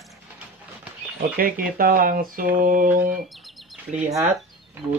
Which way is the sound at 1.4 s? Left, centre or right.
Right.